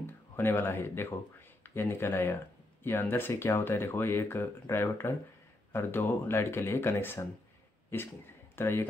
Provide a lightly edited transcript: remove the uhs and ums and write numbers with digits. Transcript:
होने वाला है। देखो ये निकल आया। ये अंदर से क्या होता है, देखो एक ड्राइवर और दो लाइट के लिए कनेक्शन, इस तरह ये।